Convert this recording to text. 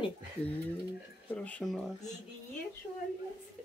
E rușinos. Ei de ieri și-o ales.